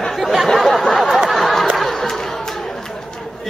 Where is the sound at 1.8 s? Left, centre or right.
Centre.